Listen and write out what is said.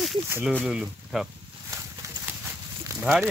लू लू लू, उठाओ। भारी।